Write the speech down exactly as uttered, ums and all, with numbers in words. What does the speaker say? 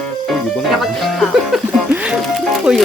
ผู้อยู่เบื้องหลัง ผู้อยู่